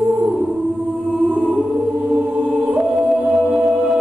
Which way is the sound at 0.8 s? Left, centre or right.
Right.